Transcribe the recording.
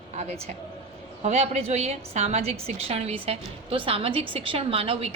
આવે છે. હવે આપણે જોઈએ સામાજિક શિક્ષણ વિશે. તો સામાજિક શિક્ષણ માનવ